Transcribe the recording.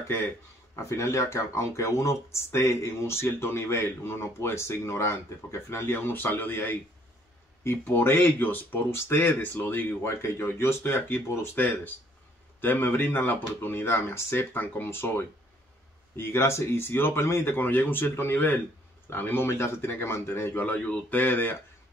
Que al final del día, que aunque uno esté en un cierto nivel, uno no puede ser ignorante, porque al final del día uno salió de ahí. Y por ellos, por ustedes, lo digo igual que yo, yo estoy aquí por ustedes. Ustedes me brindan la oportunidad, me aceptan como soy. Y gracias, y si Dios lo permite, cuando llegue a un cierto nivel, la misma humildad se tiene que mantener. Yo lo ayudo a ustedes.